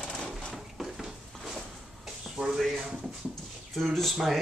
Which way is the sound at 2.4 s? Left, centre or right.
Right.